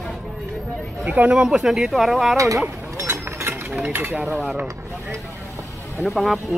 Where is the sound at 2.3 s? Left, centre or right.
Right.